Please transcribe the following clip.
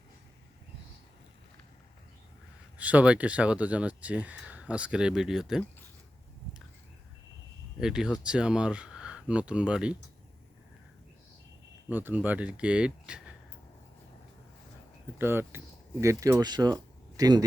সবাইকে স্বাগত জানাচ্ছি আজকের এই ভিডিওতে। এটি হচ্ছে আমার নতুন বাড়ি, নতুন বাড়ির গেট। এটা গেটটি অবশ্য টিন।